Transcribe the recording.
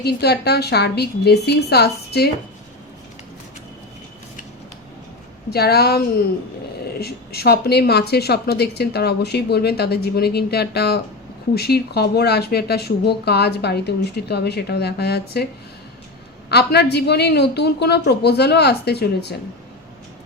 কিন্তু একটা সার্বিক ব্লেসিংস আসছে। যারা স্বপ্নে মাছের স্বপ্ন দেখছেন তারা অবশ্যই বলবেন তাদের জীবনে কিন্তু একটা খুশির খবর আসবে, একটা শুভ কাজ বাড়িতে অনুষ্ঠিত হবে, সেটাও দেখা যাচ্ছে। আপনার জীবনে নতুন কোনো প্রপোজালও আসতে চলেছেন।